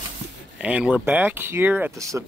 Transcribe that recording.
And we're back here at the